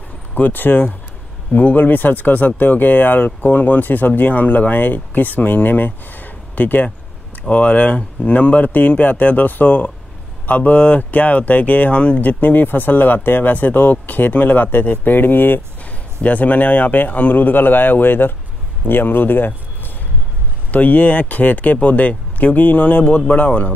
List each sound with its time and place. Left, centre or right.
0.3 s speech: left
16.2 s speech: left
20.7 s speech: left